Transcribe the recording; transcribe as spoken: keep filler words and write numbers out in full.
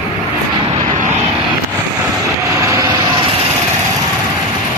(no speech)